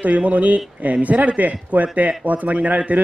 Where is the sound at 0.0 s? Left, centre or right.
Right.